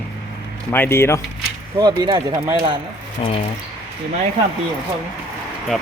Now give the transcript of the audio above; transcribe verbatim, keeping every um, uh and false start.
ไม้ดีเนาะ เพราะว่าปีหน้าจะทำไม้ลานนะ อ๋อ มีไม้ข้ามปีของพวกนี้ ครับ